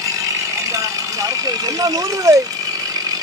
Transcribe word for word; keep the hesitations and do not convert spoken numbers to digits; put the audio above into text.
அந்த அந்த அரசியல் நூறு ரூபாய்.